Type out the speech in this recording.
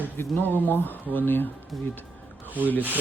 Відновимо, вони від хвилі.